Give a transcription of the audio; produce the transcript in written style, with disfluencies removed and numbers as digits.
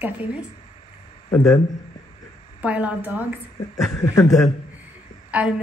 Get famous. And then? Buy a lot of dogs. And then? Add a